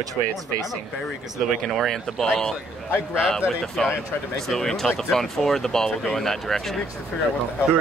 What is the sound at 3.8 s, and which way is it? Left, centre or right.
Speech, centre.